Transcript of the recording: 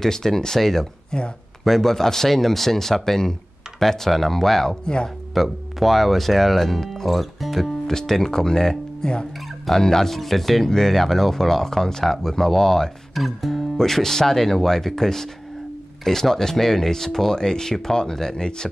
Just didn't see them. Yeah. I've seen them since I've been better and I'm well. Yeah. But while I was ill and or they just didn't come near. Yeah. And I didn't really have an awful lot of contact with my wife, which was sad in a way, because it's not just me who needs support, it's your partner that needs support.